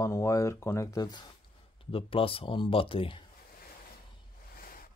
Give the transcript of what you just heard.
One wire connected to the plus on battery.